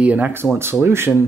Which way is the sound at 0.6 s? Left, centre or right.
Right.